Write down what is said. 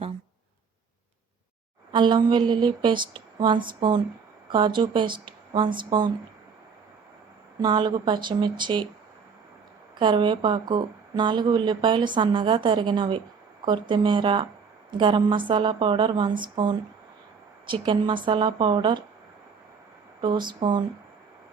అల్లం వెల్లుల్లి paste 1 spoon, kaju paste 1 spoon, 4 పచ్చిమిర్చి, కరివేపాకు, 4 ఉల్లిపాయలు సన్నగా తరిగినవి, కొత్తిమీర, garam masala powder 1 spoon, chicken masala powder 2 spoon.